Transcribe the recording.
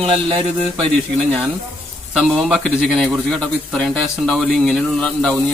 നിങ്ങളെല്ലാവരും ഇത് പരീക്ഷിക്കണം. ഞാൻ സംഭവം ബക്കറ്റ് ചിക്കനെ കുറിച്ച് കേട്ടപ്പോൾ ഇത്രയും ടേസ്റ്റ് ഉണ്ടാവില്ല, ഇങ്ങനെ ഉണ്ടാവും.